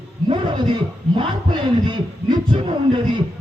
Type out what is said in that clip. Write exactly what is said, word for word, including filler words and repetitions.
మూడవది మార్పు లేనిది, నిత్యము ఉండేది.